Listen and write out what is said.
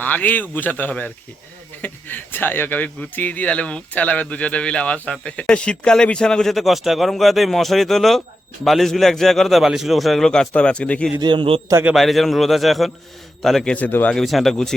আগেই গুছাতে হবে আর কি। যাই হোক, আমি গুছিয়ে দিই, তাহলে মুখ চালাবে দুজনে মিলে আমার সাথে। শীতকালে বিছানা গুছাতে কষ্ট হয়, গরমকালে তো এই মশারি তোলো, বালিশগুলো এক জায়গায় করো, তো বালিশগুলো মশারিগুলো কাচতে হবে। আজকে দেখি যদি এরকম রোদ থাকে, বাইরে যেরকম রোদ আছে এখন, তাহলে কেচে দেবো। আগে বিছানাটা গুছিয়ে।